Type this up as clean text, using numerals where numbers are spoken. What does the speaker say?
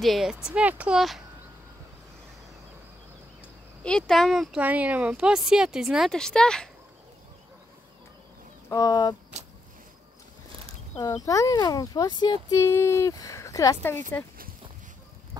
Gdje je cvekla. I tamo planiramo posijati, znate šta? Planiramo posijati krastavice.